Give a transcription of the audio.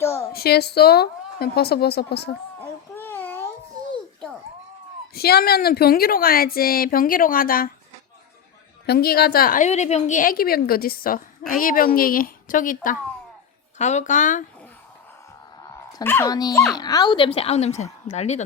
쉬했어? 그냥 벗어, 벗어, 벗어. 쉬하면은 변기로 가야지. 변기로 가자. 변기 가자. 아유리 변기, 애기 변기 어딨어? 애기 변기 저기 있다. 가볼까? 천천히. 아우 냄새, 아우 냄새. 난리다.